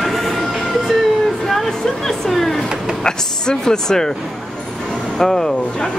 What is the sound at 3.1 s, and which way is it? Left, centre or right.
Speech, centre.